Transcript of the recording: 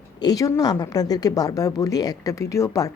এই জন্য আমি আপনাদেরকে বারবার বলি, একটা ভিডিও।